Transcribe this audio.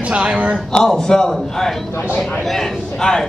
Timer. Oh, felon. All right. All right.